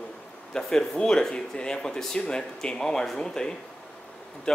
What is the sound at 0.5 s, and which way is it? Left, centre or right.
Speech, centre.